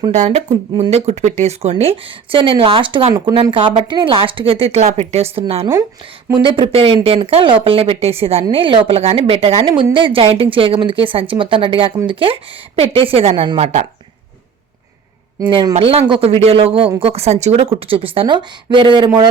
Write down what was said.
ఉంటారంటే ముందే కుట్టి పెట్టేసుకోండి. సో నేను లాస్ట్గా అనుకున్నాను కాబట్టి నేను లాస్ట్కి అయితే ఇట్లా పెట్టేస్తున్నాను. ముందే ప్రిపేర్ ఏంటి కనుక లోపలనే పెట్టేసేదాన్ని, లోపల కానీ బయట కానీ ముందే జాయింటింగ్ చేయకముందుకే సంచి మొత్తం రెడీ కాకముందుకే పెట్టేసేదాన్ని అనమాట. నేను మళ్ళీ ఇంకొక వీడియోలో ఇంకొక సంచి కూడా కుట్టి చూపిస్తాను, వేరే వేరే మోడల్.